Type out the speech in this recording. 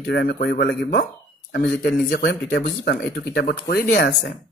এইদৰে আমি কৰিব লাগিব। আমি যেতিয়া নিজে কৰিম তেতিয়া বুজি পাম। এইটো কিতাপত কৰি দিয়া আছে।